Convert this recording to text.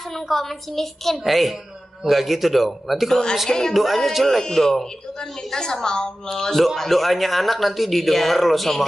Seneng kalau masih miskin. Nggak gitu dong. Nanti kalau miskin doanya jelek dong. Itu kan minta sama Allah. Doanya anak nanti didengar loh sama